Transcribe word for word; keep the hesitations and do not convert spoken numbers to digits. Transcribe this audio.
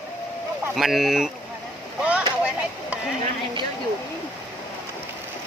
มัน เอาไว้ให้ น้ำยังเยอะอยู่